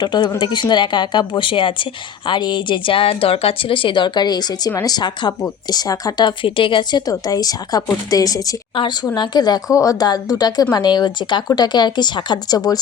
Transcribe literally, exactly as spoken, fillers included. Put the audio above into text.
টোটোর মধ্যে কি সুন্দর একা একা বসে আছে। আর এই যে যা দরকার ছিল সেই দরকারে এসেছি, মানে শাখা পড়তে, শাখাটা ফেটে গেছে তো তাই শাখা পড়তে এসেছি। আর সোনাকে দেখো, ও দাদুটাকে মানে ওই যে কাকুটাকে আর কি শাখা দিচ্ছে, বলছে।